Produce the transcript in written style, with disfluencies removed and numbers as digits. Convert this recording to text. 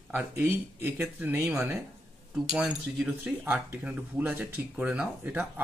আর এই এক্ষেত্রে নেই মানে 2.303 RT, এখানে একটু ভুল আছে, ঠিক করে নাও, এটা।